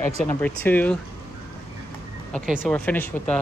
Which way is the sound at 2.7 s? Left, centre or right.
Centre.